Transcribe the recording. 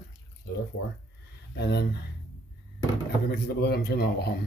Those are four. And then after mix it up a little, I'm turning the alcohol.